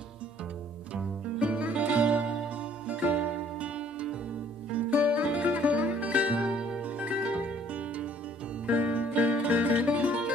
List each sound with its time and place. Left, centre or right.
1.4 s music: right
4.7 s music: right
6.8 s zither: right
7.2 s music: right